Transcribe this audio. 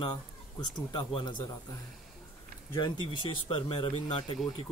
कुछ टूटा हुआ नजर आता है। जयंती विशेष पर मैं रविन्द्रनाथ टैगोर की।